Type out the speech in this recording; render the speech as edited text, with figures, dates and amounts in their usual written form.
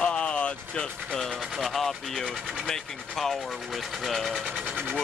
Just the hobby of making power with wood.